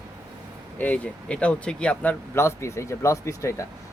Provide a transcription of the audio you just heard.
এই যে এটা হচ্ছে কি আপনার ব্লাউজ পিস, এই যে ব্লাউজ পিসটা এটা।